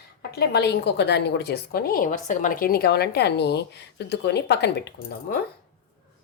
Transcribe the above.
అట్లే మళ్ళీ ఇంకొక దాన్ని కూడా చేసుకొని వరుసగా మనకి ఎన్ని కావాలంటే అన్నీ రుద్దుకొని పక్కన పెట్టుకుందాము.